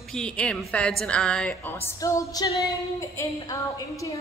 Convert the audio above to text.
PM, Fads and I are still chilling in our empty